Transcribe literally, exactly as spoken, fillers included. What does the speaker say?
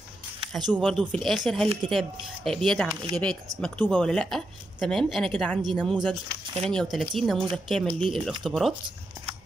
هشوف برضو في الآخر هل الكتاب بيدعم إجابات مكتوبة ولا لأ. تمام، أنا كده عندي نموذج تمانية وتلاتين، نموذج كامل للاختبارات.